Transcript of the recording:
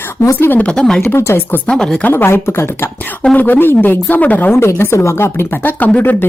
Mostly வந்து பார்த்தா multiple choice question தான் வரதுக்கான வாய்ப்புகள் இருக்கு. உங்களுக்கு வந்து இந்த எக்ஸாமோட ரவுண்ட் என்ன சொல்லுவாங்க அப்படின்னு பார்த்தா கம்ப்யூட்டர்.